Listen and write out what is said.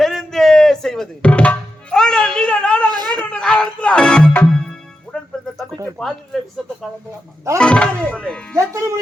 தெரிந்தே செய்வது. ஆனால் நீதான் நாடாள வேண்டும் என்ற காரணத்தினால் உடன் பிறந்த தம்பிக்கு பாலில் விஷத்தை கலக்கலாமா? தளபதியாரே, எத்தனை முறை?